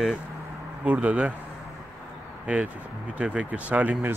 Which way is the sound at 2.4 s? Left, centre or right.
Centre.